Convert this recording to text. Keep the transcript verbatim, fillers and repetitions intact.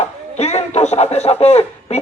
কিন্তু সাথে সাথে।